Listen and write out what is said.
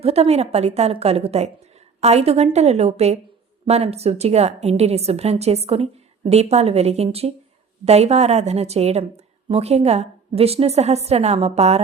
అద్భుతమైన ఫలితాలు కలుగుతాయి. 5 గంటల లోపే మనం శుచిగా ఇంటిని శుభ్రం చేసుకుని దీపాలు వెలిగించి దైవారాధన చేయడం, ముఖ్యంగా విష్ణు సహస్రనామ.